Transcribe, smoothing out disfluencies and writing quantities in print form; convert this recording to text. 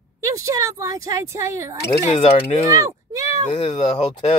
You shut up while I try to tell you. This is our new. No, no. This is a hotel.